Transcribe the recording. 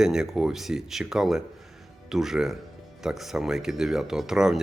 День, якого всі чекали, дуже так само, як і 9 травня.